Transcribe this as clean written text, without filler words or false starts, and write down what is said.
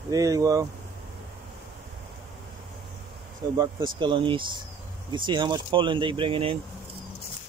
Really well. So Buckfast colonies. You can see how much pollen they're bringing in.